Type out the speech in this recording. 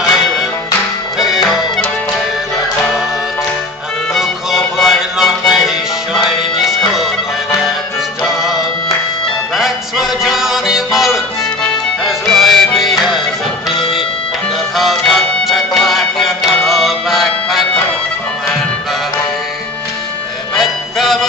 Island, they always played a part. And Luke O'Brien, long may he shine, he scored right at the start. The backs were Johnny Mullins, as lively as a bee, and the held got to clack and the back Pat home from Amberley. They met the